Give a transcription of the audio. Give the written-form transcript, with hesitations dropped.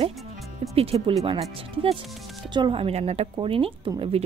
পিঠে পুলি বানাচ্ছে, ঠিক আছে? তো চলো আমি রান্নাটা করে নিই, তোমরা ভিডিও।